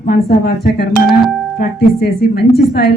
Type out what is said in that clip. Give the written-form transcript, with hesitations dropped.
మనస వాచ కర్మన ప్రాక్టీస్ చేసి మంచి స్థాయిలో.